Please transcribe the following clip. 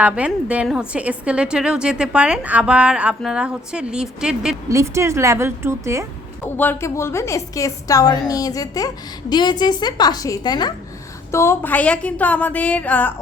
যাবেন, দেন হচ্ছে এসকেলেটরেও যেতে পারেন। আবার আপনারা হচ্ছে লিফটের লেভেল 2-তে উবারকে বলবেন এসকেএস টাওয়ার নিয়ে যেতে, ডিওএইচএস এর পাশেই, তাই না? তো ভাইয়া কিন্তু আমাদের।